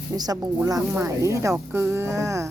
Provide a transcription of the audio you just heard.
มีสบู่ล้างไหม ดอกเกลือ